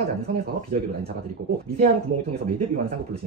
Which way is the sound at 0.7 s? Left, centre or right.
Right.